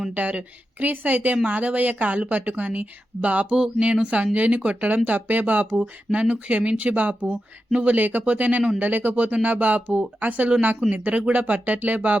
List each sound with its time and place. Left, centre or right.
0.1 s speech: right
5.7 s speech: right
7.9 s speech: right